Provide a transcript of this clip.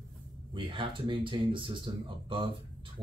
We have to maintain the system above